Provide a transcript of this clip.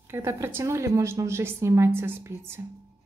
Когда протянули, можно уже снимать со спицы.